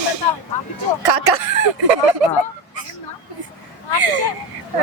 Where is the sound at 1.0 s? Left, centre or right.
Right.